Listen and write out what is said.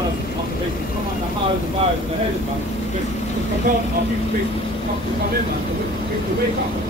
I can basically come out the highs and vibes and the headers, man. Just propel our people basically to come in, man, to basically wake up.